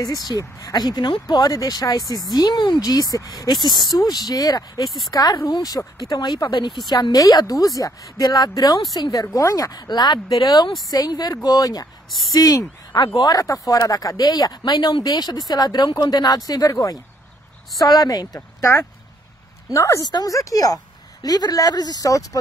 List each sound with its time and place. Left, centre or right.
0.0 s a woman's voice: left
0.7 s speech: left
2.3 s speech: left
2.8 s a woman's voice: left
3.6 s a woman's voice: left
4.8 s speech: centre
5.1 s a woman's voice: left
10.4 s a woman's voice: left
19.7 s a woman's voice: left